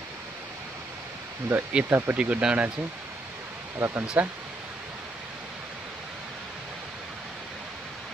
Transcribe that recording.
र यतापट्टिको डाँडा चाहिँ रतनसा।